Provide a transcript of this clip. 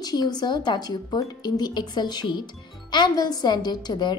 User that you put in the Excel sheet and will send it to their